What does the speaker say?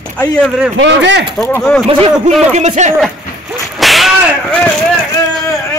ꯑꯩ ꯌꯥꯗ꯭ꯔꯦ꯫ ꯃꯥꯒꯦ! ꯃꯁꯤ ꯍꯧꯐꯨꯝꯃꯒꯦ ꯃꯁꯦ꯫